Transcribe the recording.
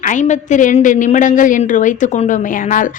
52 நிமிடங்கள் என்று வைத்து கொண்டோமேயானால்.